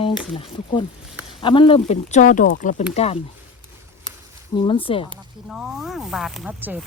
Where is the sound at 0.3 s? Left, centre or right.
Centre.